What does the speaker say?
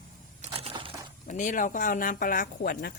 วันนี้เราก็เอาน้ำปลาร้าขวดนะค